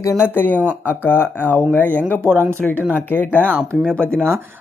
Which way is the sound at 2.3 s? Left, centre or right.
Right.